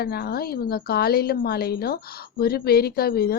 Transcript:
இவங்க காலையிலும் மாலையிலும் ஒரு பேரிக்காய் வீதம்.